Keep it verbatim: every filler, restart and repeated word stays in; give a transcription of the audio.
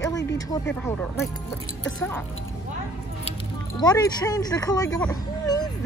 L E D toilet paper holder. Like, stop. Why they change the color of your water? Who needs